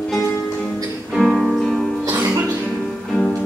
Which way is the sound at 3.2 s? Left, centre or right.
Left.